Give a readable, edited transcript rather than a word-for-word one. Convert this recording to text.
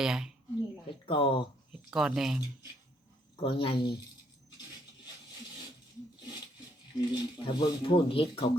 ยาย เห็ดกอ เห็ดกอแดง กอใหญ่ ถ้าเบิ่งพูนเห็ดเขา